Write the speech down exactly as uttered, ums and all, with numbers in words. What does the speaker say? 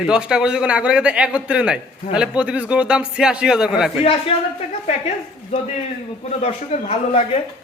দশটা করে যদি কোনো আগ্রহ একত্রে নাই, তাহলে প্রতি পিস গরুর দাম ছিয়াশি হাজার করে রাখবেন। ছিয়াশি হাজার টাকা প্যাকেজ, যদি কোনো দর্শকের ভালো লাগে।